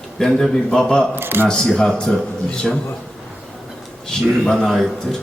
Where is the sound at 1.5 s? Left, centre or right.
Centre.